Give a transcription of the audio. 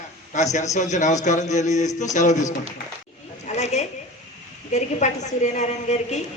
నా శిరస్సు వంచి నమస్కారం తెలియజేస్తూ సెలవు తీసుకుంటాను. అలాగే గరికిపాటి సూర్యనారాయణ గారికి.